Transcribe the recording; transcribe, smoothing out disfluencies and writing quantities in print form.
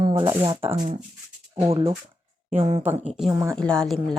Wala yata ang ulo. Yung mga ilalim lang.